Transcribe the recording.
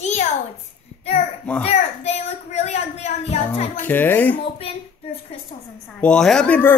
Geodes. They look really ugly on the outside. Once you break them open, there's crystals inside. Well, happy birthday.